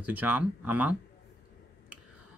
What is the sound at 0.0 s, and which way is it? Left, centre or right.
Speech, centre.